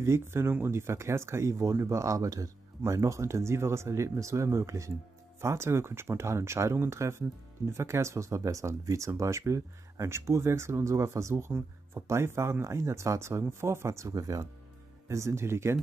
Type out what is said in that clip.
Wegfindung und die Verkehrs-KI wurden überarbeitet, um ein noch intensiveres Erlebnis zu ermöglichen. Fahrzeuge können spontan Entscheidungen treffen, die den Verkehrsfluss verbessern, wie zum Beispiel einen Spurwechsel und sogar versuchen, vorbeifahrenden Einsatzfahrzeugen Vorfahrt zu gewähren. Es ist intelligent.